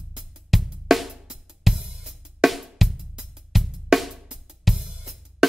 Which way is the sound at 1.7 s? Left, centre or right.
Centre.